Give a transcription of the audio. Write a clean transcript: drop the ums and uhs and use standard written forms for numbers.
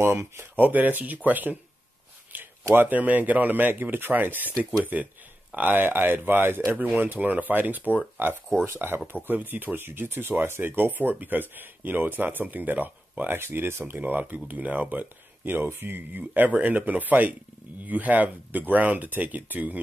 I hope that answers your question. Go out there, man, get on the mat, give it a try, and stick with it. I advise everyone to learn a fighting sport. Of course, I have a proclivity towards jiu-jitsu, so I say go for it because, you know, it's not something that, well, actually it is something a lot of people do now, but, you know, if you ever end up in a fight, you have the ground to take it to.